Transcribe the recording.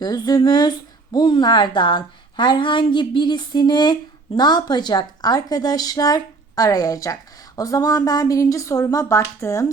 Gözümüz bunlardan herhangi birisini ne yapacak arkadaşlar? Arayacak. O zaman ben birinci soruma baktığım